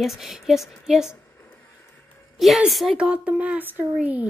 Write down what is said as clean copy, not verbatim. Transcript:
Yes, yes, yes. Yes, I got the mastery.